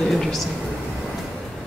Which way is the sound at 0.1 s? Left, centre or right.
Centre.